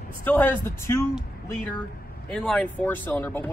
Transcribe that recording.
It still has the 2-liter inline 4-cylinder, but